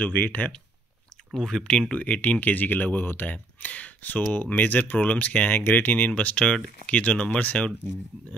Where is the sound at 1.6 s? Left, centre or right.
Centre.